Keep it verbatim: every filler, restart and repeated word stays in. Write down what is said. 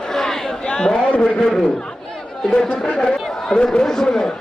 மாடு வெற்றி. இந்த சுற்று அதே பிரைஸ் சொல்லுங்க.